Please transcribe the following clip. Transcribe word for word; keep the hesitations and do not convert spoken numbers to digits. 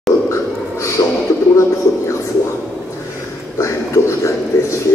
Chante pour la première fois. Beim Durchgang des